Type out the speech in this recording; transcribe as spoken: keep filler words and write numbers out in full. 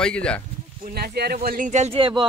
କହିକି ଯା। ପୁନାସିଆରେ ବୋଲିଂ ଚାଲିଛି।